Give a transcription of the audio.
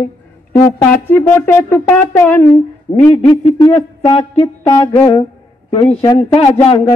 तुपाची बोटे तुपातन, मी DCPS चा कित्ता ग, पेन्शनचा जांग.